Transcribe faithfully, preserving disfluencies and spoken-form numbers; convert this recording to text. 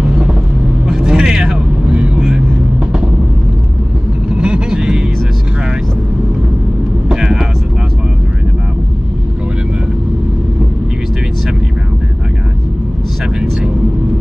What the hell? Jesus Christ. Yeah, that was, that's what I was worried about. Going in there. He was doing seventy round here, that guy. seventy.